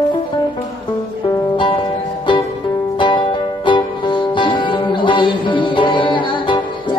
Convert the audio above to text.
(no speech)